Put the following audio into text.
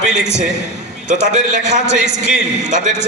লিখছে। তো তাদের লেখার যে স্কিল, তাদের যে